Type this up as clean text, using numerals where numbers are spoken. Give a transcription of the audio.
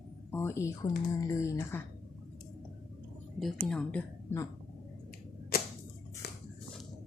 ออีคนเมืองเลยนะคะ เด้อพี่น้องเด้อเนาะ